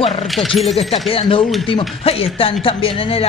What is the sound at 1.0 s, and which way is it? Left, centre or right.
A man's voice, left.